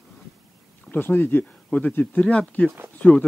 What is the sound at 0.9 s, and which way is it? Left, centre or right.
Speech, left.